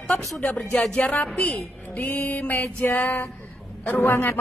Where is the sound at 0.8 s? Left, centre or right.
Left.